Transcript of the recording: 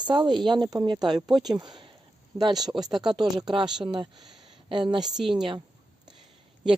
Писали, я не пам'ятаю. Потім далі ось така теж крашене насіння.